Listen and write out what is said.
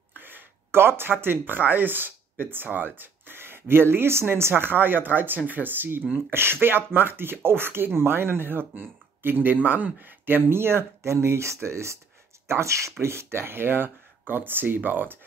Gott hat den Preis bezahlt. Wir lesen in Sacharja 13, Vers 7, Schwert mach dich auf gegen meinen Hirten, gegen den Mann, der mir der Nächste ist. Das spricht der Herr Gott Zebaoth.